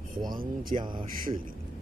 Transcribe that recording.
皇家势力。